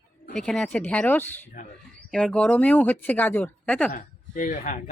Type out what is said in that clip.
এখানে আছে ঢ্যাঁড়স। এবার গরমেও হচ্ছে গাজর, তাই তো? হ্যাঁ।